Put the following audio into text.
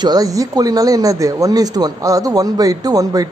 அதாவது ஈக்குவலினாலே என்னது? 1:1, அதாவது 1/2 1/2.